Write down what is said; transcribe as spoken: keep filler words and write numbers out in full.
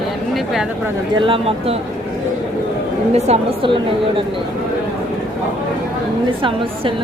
అన్ని పేద ప్రజలు. జిల్లా మొత్తం ఎన్ని సమస్యలు ఉన్నాయి చూడండి. ఎన్ని సమస్యలు.